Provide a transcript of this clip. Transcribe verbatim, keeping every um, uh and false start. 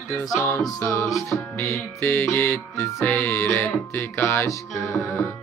Sonsuz bitti gitti, seyrettik aşkı.